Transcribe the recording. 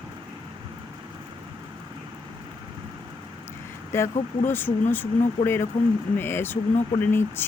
দেখো পুরো শুকনো শুকনো করে এরকম শুকনো করে নিচ্ছি।